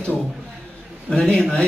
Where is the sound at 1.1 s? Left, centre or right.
Centre.